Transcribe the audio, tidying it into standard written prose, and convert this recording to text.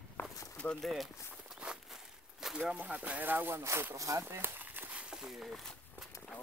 Donde íbamos a traer agua nosotros antes, que